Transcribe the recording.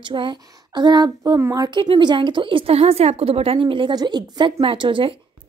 हुआ है। अगर आप मार्केट में भी जाएंगे तो इस तरह से आपको दुपट्टा नहीं मिलेगा जो एग्जैक्ट मैच हो जाए।